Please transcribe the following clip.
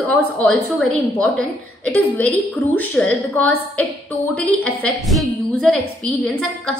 Was also very important. It is very crucial because it totally affects your user experience and